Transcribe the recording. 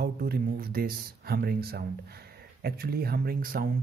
How to remove this humming sound? Actually, humming sound